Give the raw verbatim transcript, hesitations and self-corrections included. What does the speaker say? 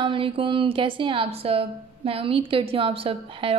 अस्सलाम, कैसे हैं आप सब? मैं उम्मीद करती हूँ आप सब खैर।